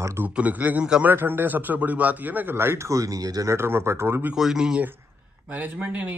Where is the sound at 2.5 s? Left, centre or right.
Right.